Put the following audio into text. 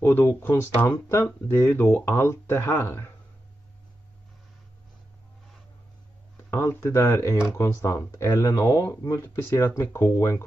Och då konstanten, det är ju då allt det här. Allt det där är ju en konstant. LNA multiplicerat med K är en